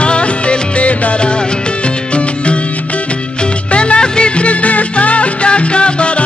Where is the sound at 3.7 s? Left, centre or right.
Left.